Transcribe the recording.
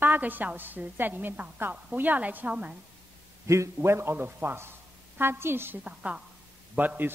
8个小时在里面祷告，不要来敲门。 He went on a fast, 他禁食祷告。 But it's